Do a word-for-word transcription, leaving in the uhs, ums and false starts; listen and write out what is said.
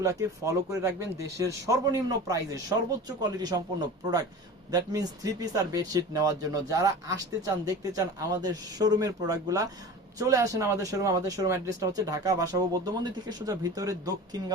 গুলাকে ফলো করে রাখবেন। দেশের সর্বনিম্ন প্রাইসে সর্বোচ্চ কোয়ালিটি সম্পন্ন product, that means three piece R bedsheet নেওয়ার জন্য যারা আসতে চান, দেখতে চান আমাদের শোরুমের প্রোডাক্টগুলা, চলে আসেন আমাদের শোরুম। আমাদের শোরুম অ্যাড্রেসটা হচ্ছে ঢাকা বাসাবো বৌদ্ধ মন্দির থেকে সোজা ভিতরে দক্ষিণ।